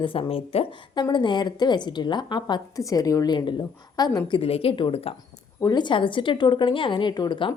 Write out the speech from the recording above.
സമയത്ത് നമ്മൾ നേരത്തെ വെച്ചിട്ടുള്ള ആ 10 ചെറിയ ഉള്ളി ഉണ്ടല്ലോ, അത് നമുക്കിതിലേക്ക് ഇട്ട് കൊടുക്കാം. ഉള്ളി ചതച്ചിട്ട് ഇട്ട് കൊടുക്കണമെങ്കിൽ അങ്ങനെ ഇട്ട് കൊടുക്കാം.